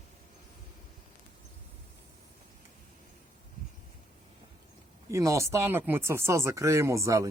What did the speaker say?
І наостанок ми це все закриємо зеленню.